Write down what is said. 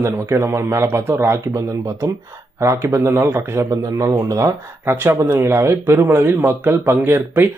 Okay, நம்ம மேலே பார்த்தோம் ராக்கி பந்தன் பார்த்தோம். ராக்கி பந்தனால் ரக்ஷா பந்தன்னாலும் ஒன்று தான். ரக்ஷாபந்தன் விழாவை பெருமளவில் மக்கள் பங்கேற்பை